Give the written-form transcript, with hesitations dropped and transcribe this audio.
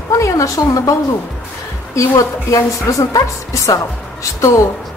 Он ее нашел на балу. И вот Янис Розентальс писал, что